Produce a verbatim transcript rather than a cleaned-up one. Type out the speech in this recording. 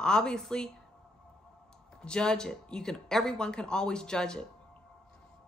Obviously, judge it. You can, everyone can always judge it.